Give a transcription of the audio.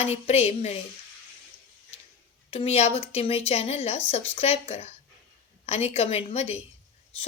आणि प्रेम मिळेल. तुम्ही या भक्तिमय चॅनलला सबस्क्राईब करा आणि कमेंटमध्ये.